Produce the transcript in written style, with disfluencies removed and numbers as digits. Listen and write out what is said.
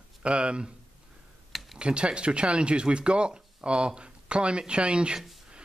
Contextual challenges we've got are climate change,